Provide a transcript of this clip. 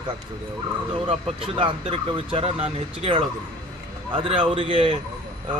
ಆಗ್ತದೆ ಅವರು. ಅದು ಅವರ ಪಕ್ಷದ ಆಂತರಿಕ ವಿಚಾರ, ನಾನು ಹೆಚ್ಚಿಗೆ ಹೇಳೋದಿಲ್ಲ. ಆದರೆ ಅವರಿಗೆ.